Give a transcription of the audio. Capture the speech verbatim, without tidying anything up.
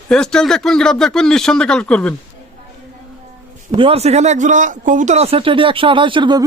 Style দেখবেন, graph দেখবেন, নিঃসন্দেহে কালেক্ট করবেন। ভিউয়ার্স, এখানে একজোড়া কবুতর আছে, টেডি একশো আঠাইশের বেবি।